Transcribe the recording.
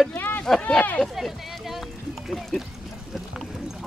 Yeah, it's good.